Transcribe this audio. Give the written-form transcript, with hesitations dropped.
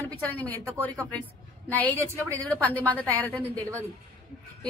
అనిపించాలని ఎంత కోరిక ఫ్రెండ్స్. నా ఏజ్ వచ్చినప్పుడు ఇది కూడా పంది మాదిరి తయారైతే నేను తెలియదు.